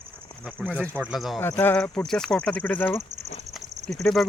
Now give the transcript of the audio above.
आता पुढच्या स्पॉटला जाऊ आपण. आता पुढच्या स्पॉटला तिकडे जाऊ, तिकडे बघू.